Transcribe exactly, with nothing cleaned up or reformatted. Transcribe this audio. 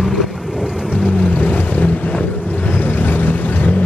(no speech)